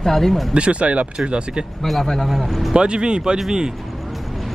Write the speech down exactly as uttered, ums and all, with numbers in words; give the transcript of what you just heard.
Tá, hein, mano? Deixa eu sair lá pra te ajudar, você quer? Vai lá, vai lá, vai lá. Pode vir, pode vir.